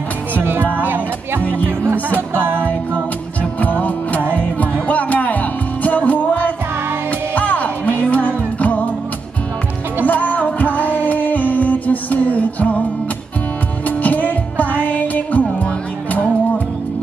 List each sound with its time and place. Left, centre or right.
0.3 s music: right
1.4 s music: left
1.7 s music: right
2.1 s music: right
3.5 s music: left
10.0 s music: left
13.8 s music: left